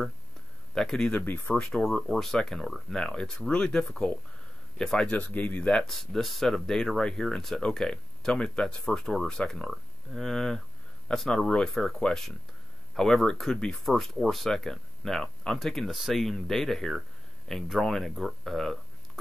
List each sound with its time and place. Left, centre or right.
0.7 s speech: centre
1.1 s speech: left
1.5 s speech: centre
5.1 s speech: left
5.9 s speech: centre
7.0 s speech: centre